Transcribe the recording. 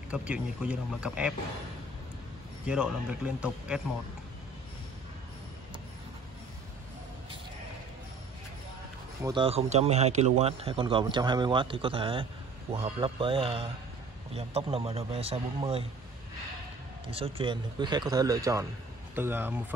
Cấp chịu nhiệt của dây đồng là cấp F. Chế độ làm việc liên tục S1. Motor 0.12 kW hay còn gọi 120W thì có thể phù hợp lắp với giảm tốc NMRV size 40. Chỉ số truyền thì quý khách có thể lựa chọn từ 1.